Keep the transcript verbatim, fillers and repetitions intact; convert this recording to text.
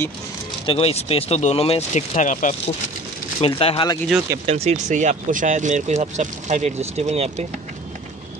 तो भाई स्पेस तो दोनों में ठीक ठाक यहाँ पे आपको मिलता है। हालांकि जो कैप्टन सीट से ये आपको शायद मेरे को हिसाब से हाइट एडजस्टेबल यहाँ पे।